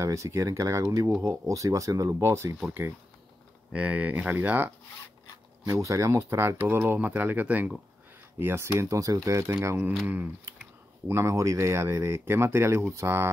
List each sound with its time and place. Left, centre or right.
0.0 s speech: right
3.7 s speech: centre
5.7 s speech: right; by 7.7 s centre
8.4 s speech: right
10.0 s speech: right
11.1 s speech: right